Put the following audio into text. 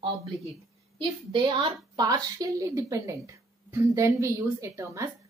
obligate. If they are partially dependent, then we use a term as